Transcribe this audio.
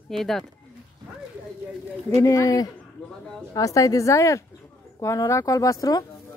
I-ai dat. Vine... Asta e Desire? Cu anoracul albastru?